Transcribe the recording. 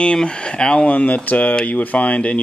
Allen that you would find in